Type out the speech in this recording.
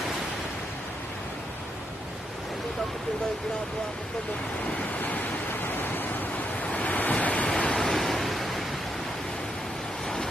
Ito, dapat yung ginagawa ko to.